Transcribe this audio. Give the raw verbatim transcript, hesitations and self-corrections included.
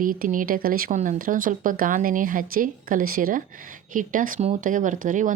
ರೀತಿ ನೀಟಾಗಿ ಕಲಿಸ್ಕೊಂಡ ನಂತರ ಒಂದು ಸ್ವಲ್ಪ ಗಾಂಧಿ ಹಚ್ಚಿ ಕಲಸಿರ ಹಿಟ್ಟು ಸ್ಮೂತಾಗಿ ಬರ್ತದೆ ರೀ.